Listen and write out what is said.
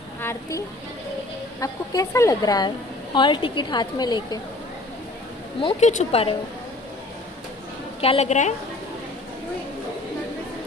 आरती, आपको कैसा लग रहा है हॉल टिकट हाथ में लेके? मुंह क्यों छुपा रहे हो? क्या लग रहा है?